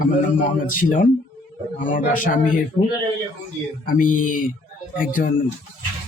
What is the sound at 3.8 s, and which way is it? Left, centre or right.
Speech, left.